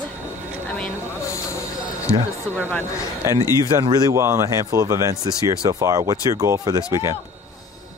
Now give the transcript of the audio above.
I mean, it's super fun. And you've done really well in a handful of events this year so far. What's your goal for this weekend?